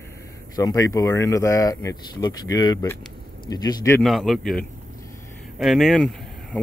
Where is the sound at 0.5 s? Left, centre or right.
Centre.